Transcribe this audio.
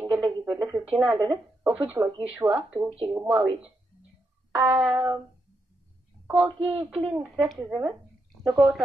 Ngele kibele 1500, of which maki sure tuguk chekimwawech. Ko ki clean racism neko.